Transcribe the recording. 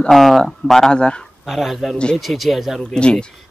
12,000। 12,000 रुपये, 6-6 हज़ार रुपये से।